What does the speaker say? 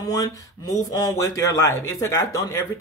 Move on with your life. It's like I've done everything.